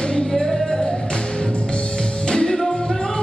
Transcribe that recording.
Yeah. You don't know.